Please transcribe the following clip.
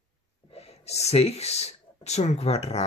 6 zum Quadrat.